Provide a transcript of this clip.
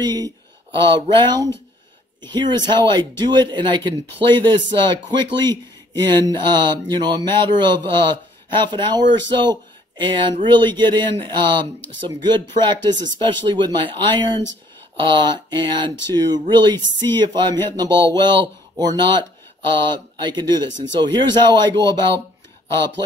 Round. Here is how I do it, and I can play this quickly in a matter of half an hour or so, and really get in some good practice, especially with my irons, and to really see if I'm hitting the ball well or not. I can do this. And so here's how I go about playing.